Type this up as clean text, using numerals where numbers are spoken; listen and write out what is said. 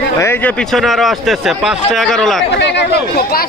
এই যে পিছনে আরো আসতেছে, 5টা 11 লাখ।